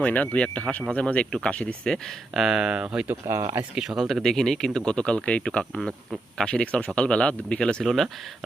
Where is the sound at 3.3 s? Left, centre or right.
Right.